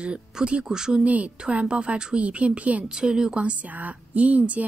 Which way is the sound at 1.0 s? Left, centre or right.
Right.